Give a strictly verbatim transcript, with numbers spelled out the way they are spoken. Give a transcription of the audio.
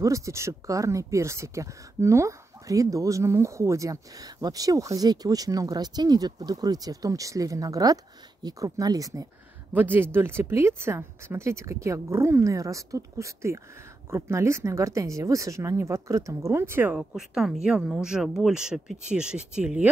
Вырастить шикарные персики, но при должном уходе. Вообще у хозяйки очень много растений идет под укрытие, в том числе виноград и крупнолистный. Вот здесь вдоль теплицы, смотрите, какие огромные растут кусты. Крупнолистные гортензии. Высажены они в открытом грунте. Кустам явно уже больше пяти-шести лет.